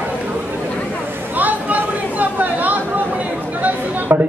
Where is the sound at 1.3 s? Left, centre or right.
Right.